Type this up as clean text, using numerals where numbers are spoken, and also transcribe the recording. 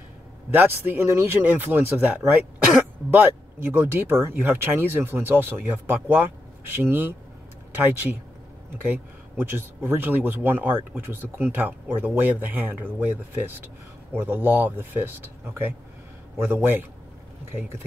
That's the Indonesian influence of that, right? But you go deeper, you have Chinese influence also. You have Pakua, Xingyi, Tai Chi, okay? Which is originally was one art, which was the Kuntao, or the way of the hand, or the way of the fist, or the law of the fist, okay? Or the way, okay? You could think.